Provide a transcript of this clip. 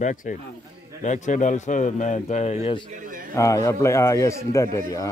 Back side. Back side also, yes. Apply, yes, in that area.